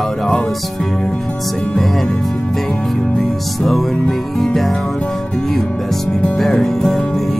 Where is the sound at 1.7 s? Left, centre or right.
Centre.